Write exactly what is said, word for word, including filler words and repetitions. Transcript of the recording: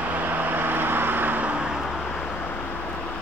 (no speech)